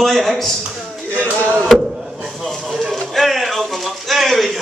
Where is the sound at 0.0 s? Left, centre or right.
Centre.